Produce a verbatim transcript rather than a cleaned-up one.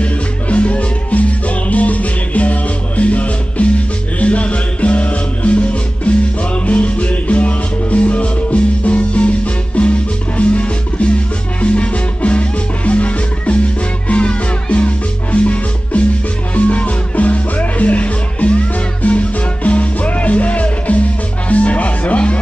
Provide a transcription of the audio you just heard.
El tambor, vamos negra a bailar, en la gaita, mi amor, vamos negra a gozar. Se va, se va.